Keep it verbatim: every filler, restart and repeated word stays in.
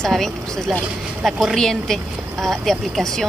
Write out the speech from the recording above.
Saben que pues, es la, la corriente uh, de aplicación.